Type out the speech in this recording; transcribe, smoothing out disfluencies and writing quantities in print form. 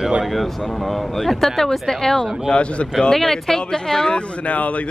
I guess I don't know. Like, I thought that was the L. No, it's just a dub. They're going to take the L. Like, this is an L. Like.